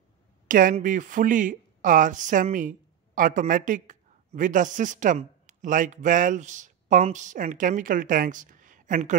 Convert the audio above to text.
Can be fully or semi-automatic with a system like valves, pumps and chemical tanks, and